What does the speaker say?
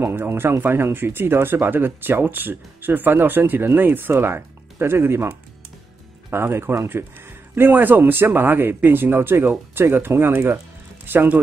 往上翻上去，记得是把这个脚趾是翻到身体的内侧来，在这个地方把它给扣上去。另外一侧，我们先把它给变形到这个同样的一个相对。